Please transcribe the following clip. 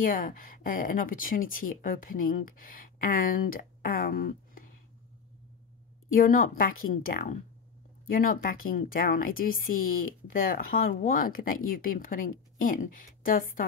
An opportunity opening, and you're not backing down. You're not backing down. I do see the hard work that you've been putting in does start.